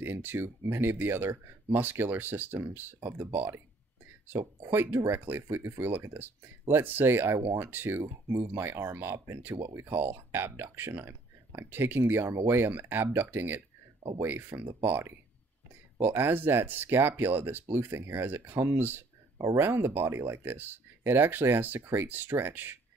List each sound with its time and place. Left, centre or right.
0.0 s speech: right
5.1 s speech: right
19.3 s speech: right
19.6 s speech: right